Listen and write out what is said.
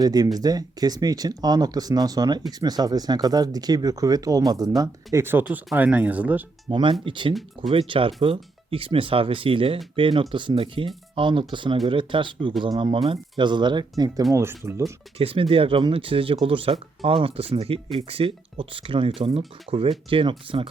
İncelediğimizde kesme için A noktasından sonra x mesafesine kadar dikey bir kuvvet olmadığından eksi 30 aynen yazılır. Moment için kuvvet çarpı x mesafesi ile B noktasındaki A noktasına göre ters uygulanan moment yazılarak denklemi oluşturulur. Kesme diyagramını çizecek olursak A noktasındaki eksi 30 kilonewtonluk kuvvet C noktasına